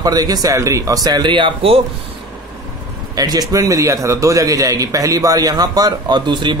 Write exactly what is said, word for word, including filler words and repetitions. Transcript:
पर देखिए सैलरी, और सैलरी आपको एडजस्टमेंट में दिया था तो दो जगह जाएगी, पहली बार यहाँ पर और दूसरी।